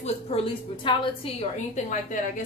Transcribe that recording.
With police brutality or anything like that. I guess.